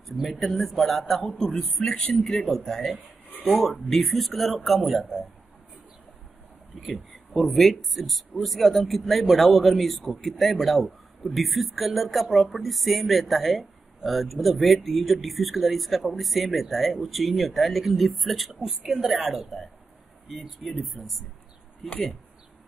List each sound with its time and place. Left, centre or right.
0.0 s speech: centre
1.8 s a man's voice: centre
2.7 s speech: centre
7.3 s speech: centre